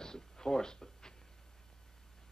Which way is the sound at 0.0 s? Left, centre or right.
Left.